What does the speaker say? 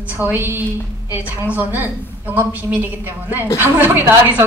저희의 장소는 영업 비밀이기 때문에 방송이 나가기 전.